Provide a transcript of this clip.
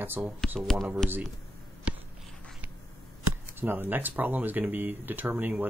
Cancel, so 1 over z. So now the next problem is going to be determining whether